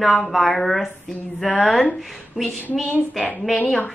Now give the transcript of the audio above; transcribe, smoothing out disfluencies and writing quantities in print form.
Coronavirus season, which means that many of